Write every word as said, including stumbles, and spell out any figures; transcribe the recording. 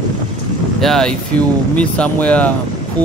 Yeah, if you miss somewhere.